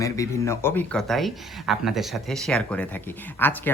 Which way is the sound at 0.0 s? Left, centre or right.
Centre.